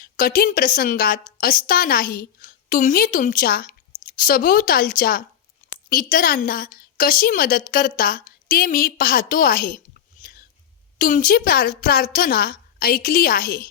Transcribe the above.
कठीण प्रसंगात असतानाही तुम्ही तुमच्या सभोवतालच्या इतरांना कशी मदत करता ते मी पाहतो आहे. तुमची प्रार्थना ऐकली आहे.